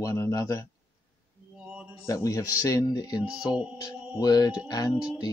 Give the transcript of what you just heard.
One another, that we have sinned in thought, word, and deed.